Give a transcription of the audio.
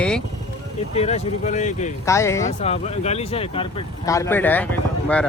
हे? हे 1300 रुपयाला एक आहे. काय आहे? हा गालिचा आहे, कार्पेट. कार्पेट आहे, बरं.